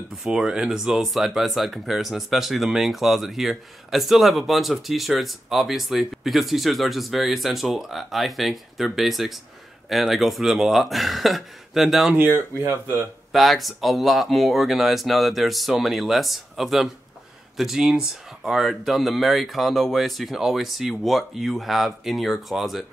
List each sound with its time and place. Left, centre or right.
0.2 s speech: centre
12.2 s speech: right
13.3 s speech: centre